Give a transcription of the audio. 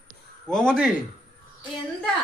Gomathi. എന്താ?